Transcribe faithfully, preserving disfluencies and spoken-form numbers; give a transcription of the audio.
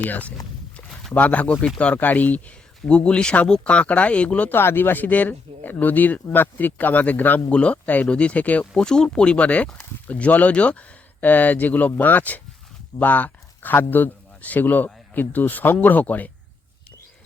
নিয়ে আসে। বাঁধাকপির তরকারি, গুগুলি শামুক, কাঁকড়া, এগুলো তো আদিবাসীদের নদীর মাতৃক আমাদের গ্রামগুলো, তাই নদী থেকে প্রচুর পরিমাণে জলজ যেগুলো মাছ বা খাদ্য সেগুলো কিন্তু সংগ্রহ করে।